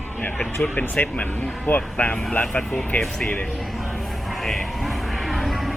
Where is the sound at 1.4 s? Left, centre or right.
Left.